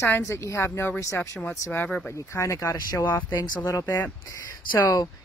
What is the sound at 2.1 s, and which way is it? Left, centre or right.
Speech, left.